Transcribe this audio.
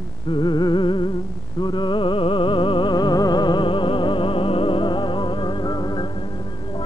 Llorar.